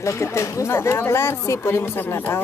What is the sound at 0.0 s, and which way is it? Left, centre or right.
Speech, left.